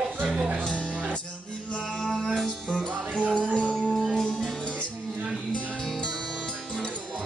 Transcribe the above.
Tell me lies, but hold me tight.